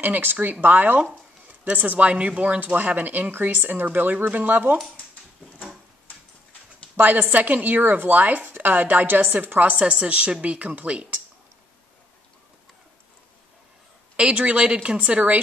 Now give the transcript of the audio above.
And excrete bile. This is why newborns will have an increase in their bilirubin level. By the second year of life, digestive processes should be complete. Age-related considerations.